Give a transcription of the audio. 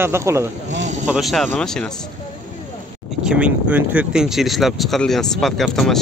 Shaharda qoladi. Buxoro shaharda mashinasi. 2014-yil ishlab chiqarilgan Spark avtomashinasi.